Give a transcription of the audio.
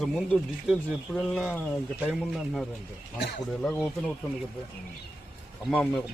ముందు డీటెయిల్స్ ఎప్పుడు వెళ్ళినా ఇంకా టైం ఉంది అంటున్నారంటే మనం ఇప్పుడు ఎలాగ ఓపెన్ అవుతుంది కదా అమ్మ.